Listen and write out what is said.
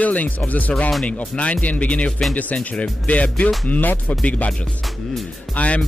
Buildings of the surrounding of 19th, beginning of 20th century, they are built not for big budgets. I am